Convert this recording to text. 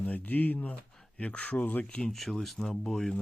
Надійно. Якщо закінчились набої.